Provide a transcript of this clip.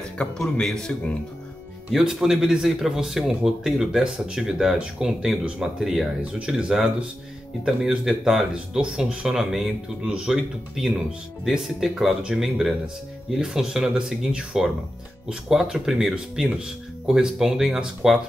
Por meio segundo. E eu disponibilizei para você um roteiro dessa atividade contendo os materiais utilizados e também os detalhes do funcionamento dos 8 pinos desse teclado de membranas. E ele funciona da seguinte forma: os 4 primeiros pinos correspondem às 4